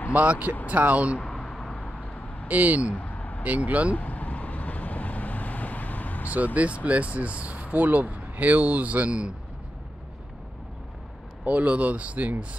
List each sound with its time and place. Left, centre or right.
0.1 s speech: right
1.2 s a sound: centre
1.5 s vehicle: centre
2.4 s speech: right
2.9 s a sound: left
3.4 s speech: right
3.9 s vehicle: left
6.3 s speech: right
11.4 s speech: right